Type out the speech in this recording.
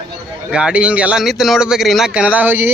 ಗಾಡಿ ಹಿಂಗೆಲ್ಲ ನಿಂತು ನೋಡ್ಬೇಕ್ರಿ. ಇನ್ನ ಕನ್ನಡ ಹೋಗಿ.